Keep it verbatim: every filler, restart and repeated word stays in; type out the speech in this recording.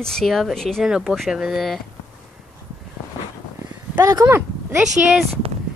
See her, but she's in a bush over there. Bella, come on. There she is.